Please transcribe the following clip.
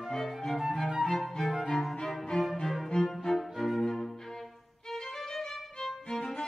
(no speech)